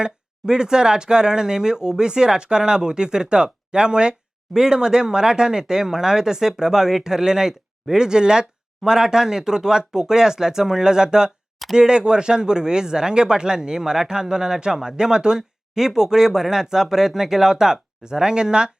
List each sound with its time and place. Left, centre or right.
0.0 s speech: centre